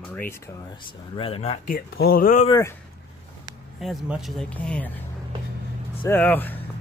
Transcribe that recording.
My race car, so I'd rather not get pulled over as much as I can. So,